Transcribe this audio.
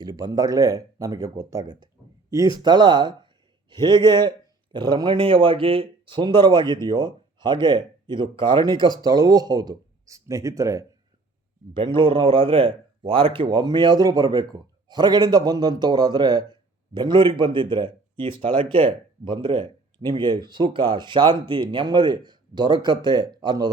ಇಲ್ಲಿ ಬಂದಾಗಲೇ ನಮಗೆ ಗೊತ್ತಾಗುತ್ತೆ. ಈ ಸ್ಥಳ ಹೇಗೆ ರಮಣೀಯವಾಗಿ ಸುಂದರವಾಗಿದೆಯೋ ಹಾಗೆ ಇದು ಕಾರಣಿಕ ಸ್ಥಳವೂ ಹೌದು. ಸ್ನೇಹಿತರೆ, ಬೆಂಗಳೂರಿನವರಾದರೆ ವಾರಕ್ಕೆ ಒಮ್ಮೆಯಾದರೂ ಬರಬೇಕು. ಹೊರಗಡೆಯಿಂದ ಬಂದಂಥವರಾದರೆ ಬೆಂಗಳೂರಿಗೆ ಬಂದಿದ್ದರೆ ಈ ಸ್ಥಳಕ್ಕೆ ಬಂದರೆ ನಿಮಗೆ ಸುಖ, ಶಾಂತಿ, ನೆಮ್ಮದಿ ದೊರಕತ್ತೆ ಅನ್ನೋದು.